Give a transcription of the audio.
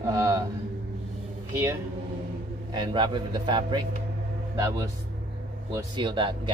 here and wrap it with the fabric. That will seal that.